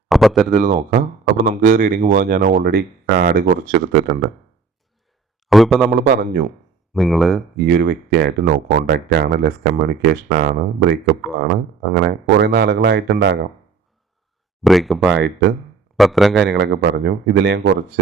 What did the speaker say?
അപ്പോൾ അത്തരത്തിൽ നോക്കാം. അപ്പോൾ നമുക്ക് റീഡിങ് പോകാൻ ഞാൻ ഓൾറെഡി കാർഡ് കുറച്ചെടുത്തിട്ടുണ്ട്. അപ്പോൾ ഇപ്പം നമ്മൾ പറഞ്ഞു, നിങ്ങൾ ഈ ഒരു വ്യക്തിയായിട്ട് നോ കോണ്ടാക്റ്റ് ആണ്, ലെസ് കമ്മ്യൂണിക്കേഷൻ ആണ്, ബ്രേക്കപ്പ് ആണ്, അങ്ങനെ കുറേ നാളുകളായിട്ടുണ്ടാകാം ബ്രേക്കപ്പ് ആയിട്ട്. അപ്പം അത്തരം കാര്യങ്ങളൊക്കെ പറഞ്ഞു. ഇതിൽ ഞാൻ കുറച്ച്